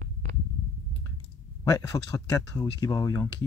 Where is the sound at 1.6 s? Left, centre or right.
Left.